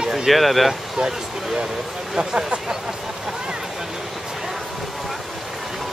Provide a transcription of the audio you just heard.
Together, da. Together.